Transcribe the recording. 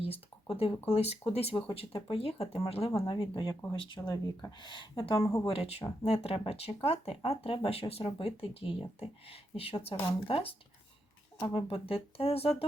Поїздку, кудись ви хочете поїхати, можливо, навіть до якогось чоловіка. І от вам говорять, що не треба чекати, а треба щось робити, діяти. І що це вам дасть? А ви будете задоволені.